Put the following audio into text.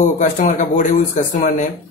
Customer का board है उस कस्टमर ने।